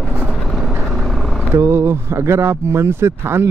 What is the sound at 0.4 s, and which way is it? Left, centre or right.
Vehicle, centre.